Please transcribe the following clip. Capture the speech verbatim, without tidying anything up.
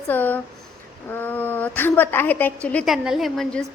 अ, थांबत आहेत. ॲक्च्युली त्यांना लेमन ज्यूस.